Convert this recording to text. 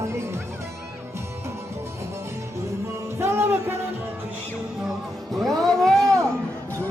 Salla bakalım. Bravo.